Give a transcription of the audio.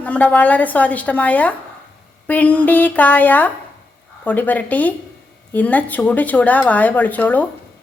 നമ്മുടെ വളരെ സ്വാദിഷ്ടമായ പിണ്ടിക്കായ പൊടി പുരട്ടി ഇന്ന് ചൂട് ചൂടാ വായ പൊളിച്ചോളൂ.